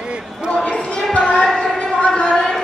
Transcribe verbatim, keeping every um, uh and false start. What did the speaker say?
वो इसलिए पलायन करके वहां जा रहे हैं।